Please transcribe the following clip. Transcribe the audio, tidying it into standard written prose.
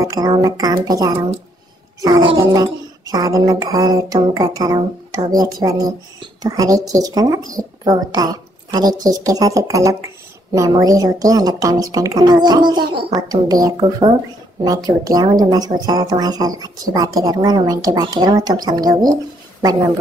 कर रहा हूँ, मैं काम पे जा रहा हूँ, सारा दिन मैं घर तुम करता रहूँ तो भी अच्छी बात नहीं है। तो हर एक चीज़ का ना एक वो होता है, हर एक चीज़ के साथ एक अलग मेमोरीज होती है, अलग टाइम स्पेंड करना होता है। और तुम बेवकूफ़ हो, मैं चूतिया हूँ जो मैं सोचा था तुम्हारे साथ अच्छी बातें करूँगा, रोमांटिक बातें करूँगा, तुम समझोगी, बट मैं।